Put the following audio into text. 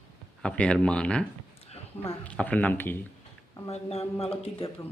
আপনি আর মা না? মা। আপনার নাম কি? আমার নাম মালতী দেববর্মা।